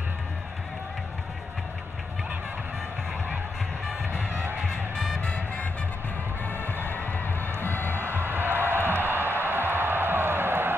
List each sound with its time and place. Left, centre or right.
4.3 s music: right
4.6 s music: centre
6.4 s music: left
8.0 s music: right